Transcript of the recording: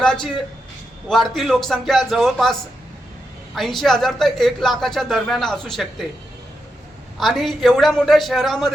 शहराची वाढती लोकसंख्या जवळपास 80,000 ते 1 लाखाच्या दरम्यान असू शकते आणि एवढ्या मोठ्या शहरामध्ये.